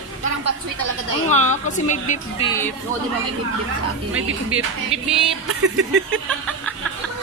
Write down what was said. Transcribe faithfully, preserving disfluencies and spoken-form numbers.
Parang batsoy talaga dahil. Oo nga, kasi may beep beep. Oo, di ba may beep-beep sa akin? May beep beep. Beep beep.